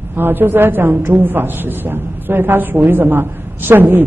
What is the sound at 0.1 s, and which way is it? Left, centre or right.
A woman's voice, right.